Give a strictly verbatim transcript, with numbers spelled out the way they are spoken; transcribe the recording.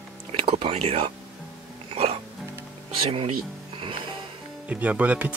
Et le copain, il est là. Voilà, c'est mon lit. Eh bien, bon appétit.